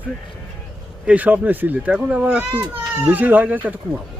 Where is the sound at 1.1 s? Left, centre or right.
Centre.